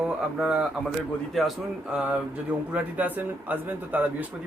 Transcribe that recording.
আপনারা আমাদের গদিতে আসুন। যদি অঙ্কুরহাটিতে আসবেন তো তারা বৃহস্পতি।